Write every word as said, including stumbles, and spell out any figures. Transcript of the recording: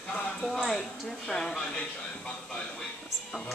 Quite different. There's all